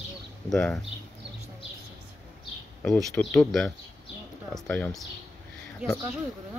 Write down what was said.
Да. Лучше тут, да? Ну, да. Остаемся. Я скажу, я говорю,